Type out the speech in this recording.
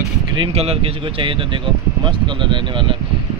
Green colour किसी को चाहिए तो देखो मस्त कलर रहने वाला है।